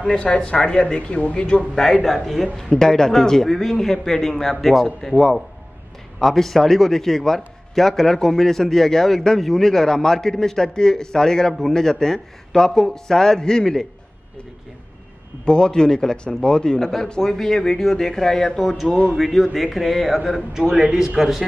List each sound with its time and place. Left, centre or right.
0.2 s a man's voice: centre
2.0 s a man's voice: centre
15.4 s a man's voice: centre